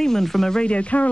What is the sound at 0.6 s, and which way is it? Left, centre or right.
Speech, left.